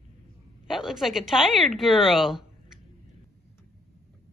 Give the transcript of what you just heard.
That looks like a tired girl.